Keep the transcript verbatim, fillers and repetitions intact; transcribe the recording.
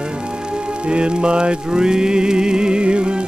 In my dreams.